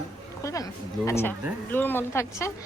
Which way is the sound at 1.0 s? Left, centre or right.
Centre.